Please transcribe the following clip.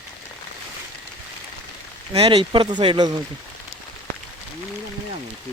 നേരെ ഇപ്പുറത്തെ സൈഡിലത് നോക്കി. ഈ മീൻ അങ്ങനെയാണ്.